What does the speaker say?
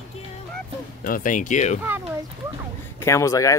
No, thank you. That was right. Campbell's like, I